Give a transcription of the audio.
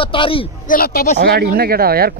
तारी यसलाई तपस्या। अगाडि हिँड्न केटा हो यार।